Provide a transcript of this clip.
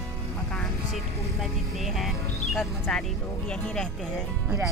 मकान सिडकुल में जितने हैं कर्मचारी लोग यहीं रहते हैं।